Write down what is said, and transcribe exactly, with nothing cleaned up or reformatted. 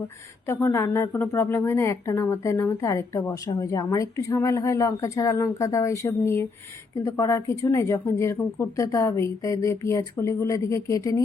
তখন রান্নার কোনো প্রবলেম হয় না, একটা নামাতে নামাতে আরেকটা বসা হয়ে যায়। আমার একটু ঝামেলা হয় লঙ্কা ছাড়া লঙ্কা দেওয়া এইসব নিয়ে, কিন্তু করার কিছু নেই, যখন যেরকম করতে তো হবেই। তাই দিয়ে পেঁয়াজ কলিগুলো এদিকে কেটে নিয়ে।